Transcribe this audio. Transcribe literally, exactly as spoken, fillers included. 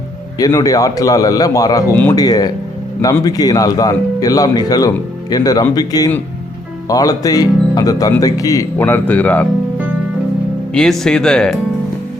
என்னுடைய ஆற்றலால் அல்ல, மாறாக உம்முடைய நம்பிக்கையினால்தான் எல்லாம் நிகழும் என்ற நம்பிக்கையின் ஆழத்தை அந்த தந்தைக்கு உணர்த்துகிறார். இயேசு செய்த.